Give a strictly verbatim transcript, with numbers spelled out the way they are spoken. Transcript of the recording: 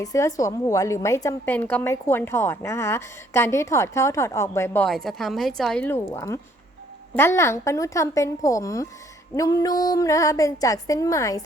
เสื้อสวมหัวหรือไม่จำเป็นก็ไม่ควรถอดนะคะ การที่ถอดเข้าถอดออกบ่อยๆ จะทำให้จอยหลวม ด้านหลังปนุษทำเป็นผมนุ่มๆนะคะ เป็นจากเส้นไหม